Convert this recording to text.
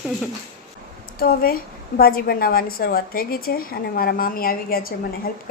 તો હવે ભાજી બનાવવાની શરૂઆત થઈ ગઈ છે અને મારા મામી આવી ગયા છે મને હેલ્પ.